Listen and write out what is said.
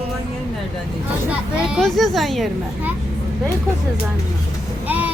Olan yer nerede anneciğim? Beykoz yazan yer mi? Beykoz yazan mı?